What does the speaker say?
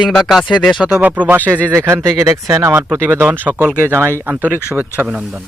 কিংবা কাছে, দেশ অথবা প্রবাসে যে যেখান থেকে দেখছেন আমার প্রতিবেদন, সকলকে জানাই আন্তরিক শুভেচ্ছা অভিনন্দন।